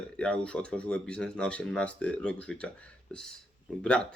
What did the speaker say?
Ja już otworzyłem biznes na 18 rok życia. To jest mój brat.